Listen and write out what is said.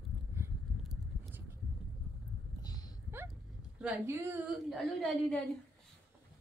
رالو، لالو، لالو، لالو.